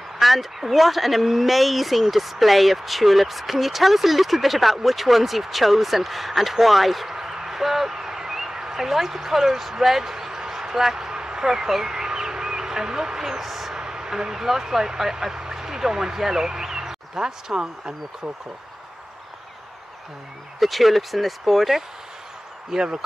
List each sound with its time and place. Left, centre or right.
0.2 s speech: centre
7.2 s a sound: centre
11.4 s speech: centre
13.4 s speech: centre
13.7 s speech: right
20.5 s speech: centre
22.7 s speech: centre